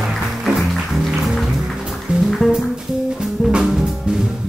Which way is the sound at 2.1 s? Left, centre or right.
Centre.